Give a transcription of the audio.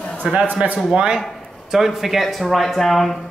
So that's metal Y. Don't forget to write down